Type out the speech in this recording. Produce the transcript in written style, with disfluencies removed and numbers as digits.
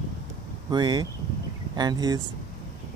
Way and his.